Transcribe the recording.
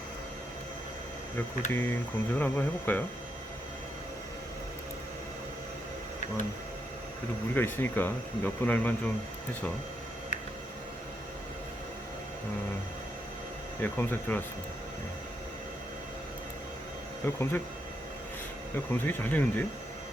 레코딩 검색을 한번 해볼까요? 그래도 무리가 있으니까 좀 몇 분할만 좀 해서 예, 검색 들어갔습니다. 예. 검색이 잘 되는데요?